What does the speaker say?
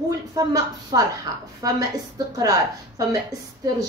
فما فرحة، فما استقرار، فما استرجاع.